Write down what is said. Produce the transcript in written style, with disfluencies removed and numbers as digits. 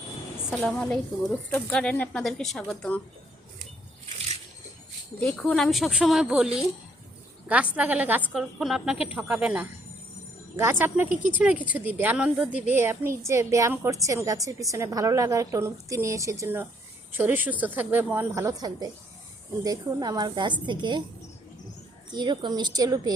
আসসালামু আলাইকুম, রুফটপ গার্ডেনে আপনাদেরকে স্বাগতম। দেখুন, আমি সবসময় বলি, গাছ লাগালে গাছ কখনো আপনাকে ঠকাবে না। গাছ আপনাকে কিছু না কিছু দিবে, আনন্দ দিবে। আপনি যে ব্যায়াম করছেন গাছের পিছনে, ভালো লাগার একটা অনুভূতি নিয়ে, সেজন্য শরীর সুস্থ থাকবে, মন ভালো থাকবে। দেখুন আমার গাছ থেকে কীরকম মিষ্টি আলু পেয়ে।